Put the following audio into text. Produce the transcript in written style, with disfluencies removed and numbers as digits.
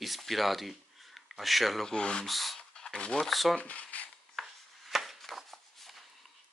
Ispirati a Sherlock Holmes e Watson.